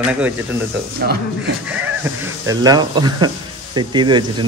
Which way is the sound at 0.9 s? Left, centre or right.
Right.